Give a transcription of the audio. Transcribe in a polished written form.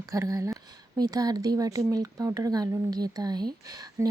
साखर घाला. मी इथं अर्धी वाटी मिल्क पावडर घालून घेत आहे आणि.